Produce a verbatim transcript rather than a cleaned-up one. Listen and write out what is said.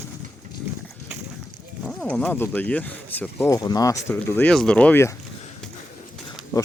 А вона додає святкового настрою, додає здоров'я.